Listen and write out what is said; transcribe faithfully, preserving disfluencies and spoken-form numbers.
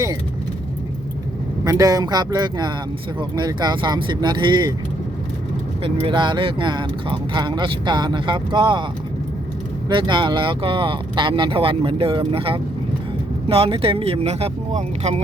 เหมือนเดิมครับเลิกงาน สิบหกนาฬิกาสามสิบ นาที เป็นเวลาเลิกงานของทางราชการนะครับ ก็ เลิกงานแล้วก็ตามนันทวันเหมือนเดิมนะครับ นอนไม่เต็มอิ่มนะครับ ง่วงทำ